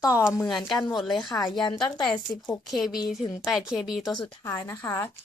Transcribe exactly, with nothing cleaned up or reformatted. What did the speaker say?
ต่อเหมือนกันหมดเลยค่ะ ยันตั้งแต่ สิบหก เค บี ถึง แปด เค บี ตัวสุดท้ายนะคะ